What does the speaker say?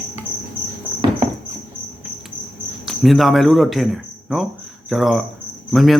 မြင်သာမယ်လို့တော့ထင်တယ်နော်။ကျတော့မမြင်။